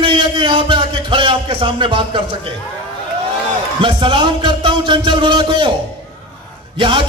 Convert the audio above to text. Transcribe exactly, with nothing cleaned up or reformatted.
नहीं है कि यहां पे आके खड़े आपके सामने बात कर सके। मैं सलाम करता हूं चंचलगुड़ा को, यहां।